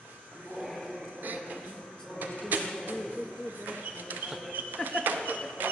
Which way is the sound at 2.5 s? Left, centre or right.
Right.